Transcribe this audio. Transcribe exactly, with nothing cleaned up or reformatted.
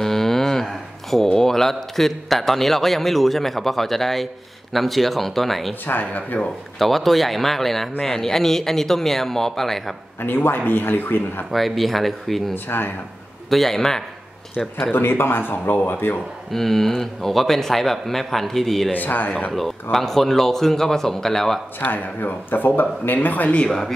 อืม ใช่ โหแล้วคือแต่ตอนนี้เราก็ยังไม่รู้ใช่ไหมครับว่าเขาจะได้น้ำเชื้อของตัวไหน ใช่ครับพี่โอ แต่ว่าตัวใหญ่มากเลยนะแม่นี้ อันนี้อันนี้ตัวเมีย morph อะไรครับ อันนี้ วาย บี Harlequin ครับ วาย บี Harlequin ใช่ครับ ตัวใหญ่มากเทียบ ครับตัวนี้ประมาณ สอง โลครับพี่โอ อืมโอ้ก็เป็นไซส์แบบแม่พันธุ์ที่ดีเลย ใช่ครับ สองโล ก็ บางคนโลครึ่งก็ผสมกันแล้วอ่ะ ใช่ครับพี่โอแต่โฟกแบบเน้นไม่ค่อยรีบอะครับ